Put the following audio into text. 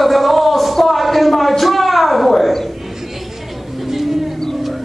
That oil spot in my driveway.